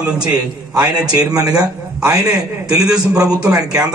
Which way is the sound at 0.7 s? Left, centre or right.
Right.